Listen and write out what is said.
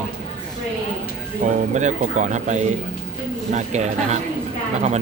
โอ้ไม่ได้กกอกนะครับไป นาแกนะฮะนครพ